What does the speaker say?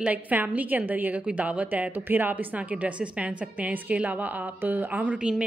Like family के अंदर ही अगर कोई दावत है तो फिर आप इस तरह के ड्रेसेस पहन सकते हैं। इसके अलावा आप आम रूटीन में।